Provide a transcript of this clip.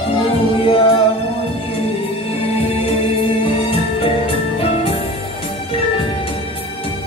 Ya Mujib.